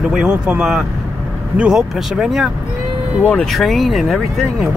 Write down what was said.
The way home from New Hope, Pennsylvania. We were on a train and everything, and